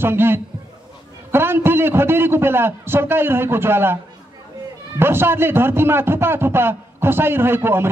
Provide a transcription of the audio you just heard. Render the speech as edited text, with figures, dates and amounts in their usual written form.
सङ्गीत, क्रान्तिले खदेरीको बेला सल्काइरहेको ज्वाला, वर्षातले धरतीमा थोपा थोपा खसाइरहेको अमृत।